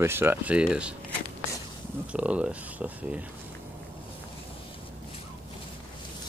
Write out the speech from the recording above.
There actually is. Look at all this stuff here.